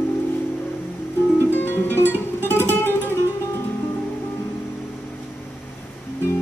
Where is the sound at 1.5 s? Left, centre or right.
Left.